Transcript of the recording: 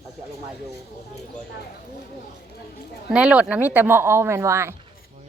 เขาจะลงมาอยู่ ในรถนะมีแต่หมอแม่นบ่อ้าย?